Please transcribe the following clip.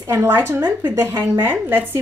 Enlightenment with the Hangman. Let's see